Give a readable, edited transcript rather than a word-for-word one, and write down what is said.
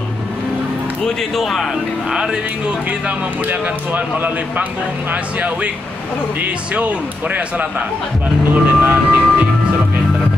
Puji Tuhan, hari Minggu kita memuliakan Tuhan melalui panggung Asiaweek di Seoul, Korea Selatan. Bantu dengan Ting Ting sebagai.